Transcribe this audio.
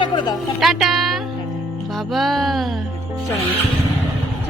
Tata বাবা।